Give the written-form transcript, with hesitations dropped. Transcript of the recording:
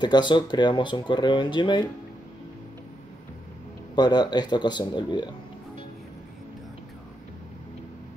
Este caso creamos un correo en Gmail para esta ocasión del video.